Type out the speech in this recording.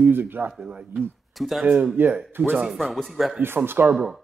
Music dropping. Like you. Two times? Him, yeah, two times. Where's he from? What's he rapping? He's from Scarborough.